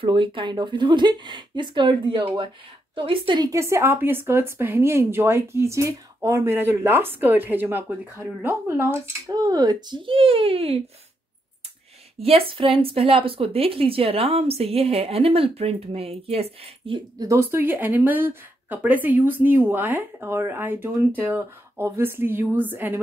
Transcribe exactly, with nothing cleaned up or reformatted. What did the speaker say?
Flowy kind of इन्होंने ये skirt दिया हुआ है। तो इस तरीके से आप ये स्कर्ट्स पहनिए, इंजॉय कीजिए। और मेरा जो लास्ट स्कर्ट है जो मैं आपको दिखा रही हूँ, long last skirt, ये यस फ्रेंड्स, पहले आप इसको देख लीजिए आराम से। ये है एनिमल प्रिंट में। यस ये दोस्तों ये एनिमल कपड़े से यूज़ नहीं हुआ है और I don't obviously use animal.